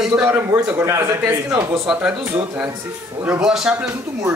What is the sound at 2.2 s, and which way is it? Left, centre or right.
Speech, right.